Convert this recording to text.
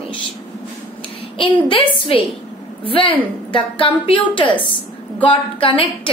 In this way, when the computers got connected